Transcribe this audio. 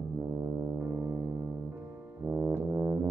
(no speech)